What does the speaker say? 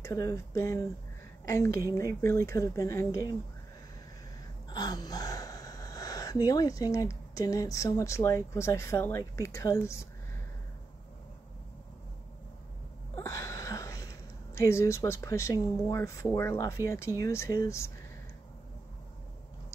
Could have been endgame. They really could have been endgame. The only thing I didn't so much like was I felt like because Jesus was pushing more for Lafayette to use his